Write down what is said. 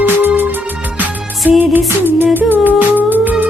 செய்தி சொன்னதோ.